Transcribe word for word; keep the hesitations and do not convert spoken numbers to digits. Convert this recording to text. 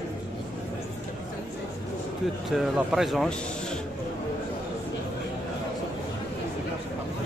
Toute la présence.